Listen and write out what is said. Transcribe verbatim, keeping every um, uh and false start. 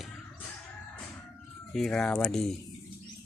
ลีลาวดี